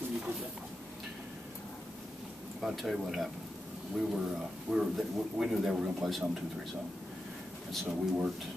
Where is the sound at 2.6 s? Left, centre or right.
Centre.